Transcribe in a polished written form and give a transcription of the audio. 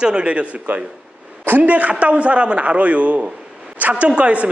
작전을 내렸을까요? 군대 갔다 온 사람은 알아요. 작전과에 있으면.